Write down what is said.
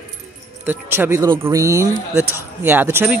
The chubby little green, the chubby